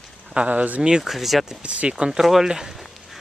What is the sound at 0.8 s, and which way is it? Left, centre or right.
Speech, centre.